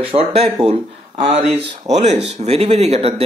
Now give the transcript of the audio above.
Short dipole, R is always very very greater than.